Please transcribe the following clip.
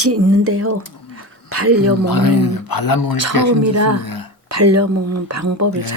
있는데요. 발려 먹는 발라 먹으니까 처음이라 힘들습니다. 발려 먹는 방법을.